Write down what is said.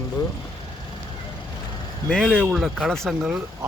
மேலே உள்ள கலசங்கள்.